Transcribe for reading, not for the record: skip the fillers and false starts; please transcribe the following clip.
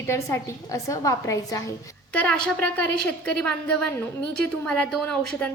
लिटरसाठी असं वापरायचं आहे. तर अशा प्रकारे शेतकरी बांधवांनो, मी जे तुम्हाला दोन औषधां